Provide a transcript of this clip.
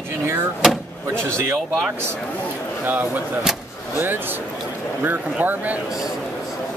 Engine here, which is the L-box with the lids, rear compartment.